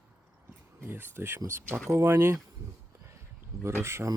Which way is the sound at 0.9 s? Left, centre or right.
Right.